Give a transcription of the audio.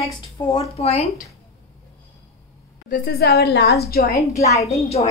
Next fourth point. This is our last joint, gliding joint.